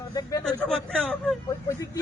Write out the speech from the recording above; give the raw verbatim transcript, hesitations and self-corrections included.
জবাব দেওয়া হবে।